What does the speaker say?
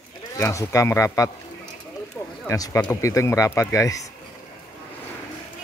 Yang suka merapat, yang suka kepiting merapat guys.